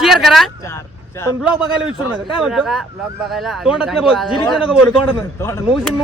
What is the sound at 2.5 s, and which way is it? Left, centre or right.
Speech, centre.